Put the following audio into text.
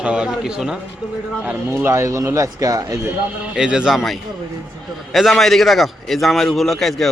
স্বাভাবিক কিছু না। আর মূল আয়োজন হলো আজকে এই যে জামাই, এই জামাই এদিকে তাকাও, এই জামাইয়ের উপলক্ষে আজকে।